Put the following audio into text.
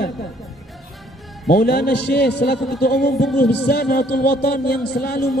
Maulana Syekh selaku Ketua Umum Pengurus Besar Nahdlatul Wathan yang selalu.